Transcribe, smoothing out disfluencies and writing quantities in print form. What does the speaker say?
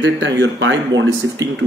At that time your pi bond is shifting to